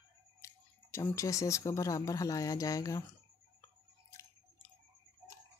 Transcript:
चमचे से इसको बराबर हिलाया जाएगा।